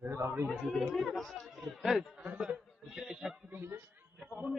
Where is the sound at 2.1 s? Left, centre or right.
Centre.